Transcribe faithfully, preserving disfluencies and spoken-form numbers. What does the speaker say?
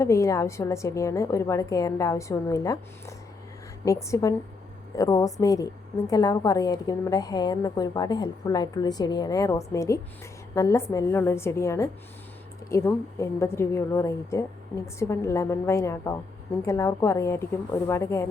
വെയിൽ ആവശ്യമുള്ള ചെടിയാണ്, ഒരുപാട് കെയറിന്റെ ആവശ്യമൊന്നുമില്ല. Next one Rosemary. നിങ്ങൾക്ക് എല്ലാവർക്കും അറിയായിരിക്കും, നമ്മുടെ ഹെയറിനൊക്കെ ഒരുപാട് ഹെൽപ്ഫുൾ ആയിട്ടുള്ളൊരു ചെടിയാണ് റോസ്മേരി. നല്ല സ്മെല്ലുള്ളൊരു ചെടിയാണ്. ഇതും എൺപത് രൂപയുള്ളൂ rate. Next one lemon wine ആട്ടോ. നിങ്ങൾക്ക് എല്ലാവർക്കും അറിയായിരിക്കും, ഒരുപാട് കെയറിന്റെ.